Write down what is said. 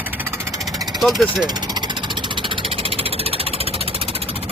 চলতেছে।